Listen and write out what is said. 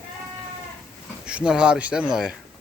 Şunlar hariç değil mi dayı?